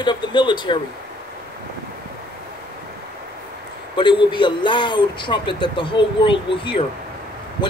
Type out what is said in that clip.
Of the military. But it will be a loud trumpet that the whole world will hear. When